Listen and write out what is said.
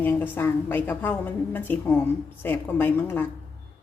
หยังก็ซ่างใบกะเพรามันสิหอมแซ่บกว่าใบมังลัก